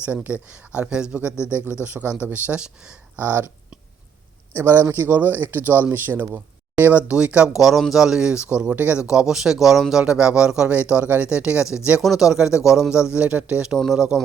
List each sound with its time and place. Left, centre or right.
0.3 s speech: centre
3.2 s speech: right
4.6 s speech: right
9.0 s speech: centre
12.5 s a man's voice: left
12.7 s speech: centre
13.7 s speech: centre